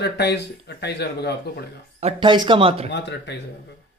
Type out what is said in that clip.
28,000 रुपये का आपको पड़ेगा। 28 का मात्र? मात्र 28,000 रुपये का।